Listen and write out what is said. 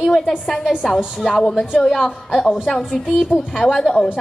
因为在3个小时啊，我们就要偶像剧第一部台湾的偶像。